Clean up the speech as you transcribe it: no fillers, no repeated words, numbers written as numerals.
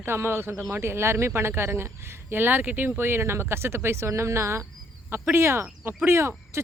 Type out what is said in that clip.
அம்மாவுக்கு சொந்தமாகட்டும் எல்லாருமே பணக்காரங்க. எல்லார்கிட்டேயும் போய் நம்ம கஷ்டத்தை போய் சொன்னோம்னா, அப்படியா அப்படியா.